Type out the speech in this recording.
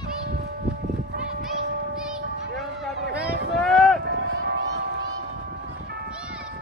ディフェンス。